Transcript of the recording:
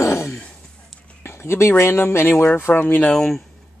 It could be random, anywhere from, you know,